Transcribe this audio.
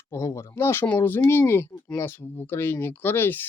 Поговоримо. В нашому розумінні у нас в Україні.